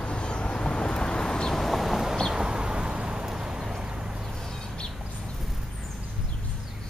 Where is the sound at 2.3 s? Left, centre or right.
Centre.